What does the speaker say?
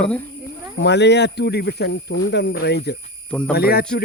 Malayattoor division Thundam range. Malayattoor.